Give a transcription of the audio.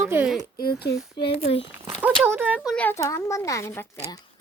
이렇게 빼고. 저도 해볼래요. 저 한 번도 안 해봤어요.